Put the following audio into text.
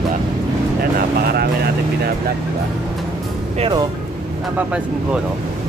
Diba? Yan, napakarami natin binablog, diba? Pero, napapansin ko, no?